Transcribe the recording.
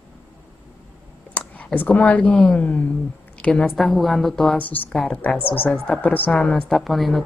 Es como alguien que no está jugando todas sus cartas, o sea, esta persona no está poniendo